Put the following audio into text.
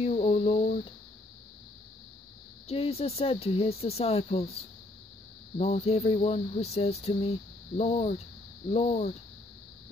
You, O Lord? Jesus said to his disciples, "Not everyone who says to me, 'Lord, Lord,'